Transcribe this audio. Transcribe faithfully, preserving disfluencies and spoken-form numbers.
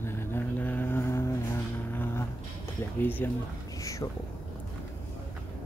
Television show.